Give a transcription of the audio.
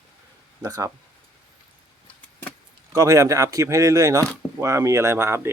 นะครับ ก็พยายามจะอัพคลิปให้เรื่อยๆเนาะว่ามีอะไรมาอัปเดต